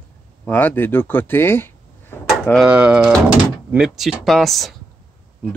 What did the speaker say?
Voilà, des deux côtés. Mes petites pinces.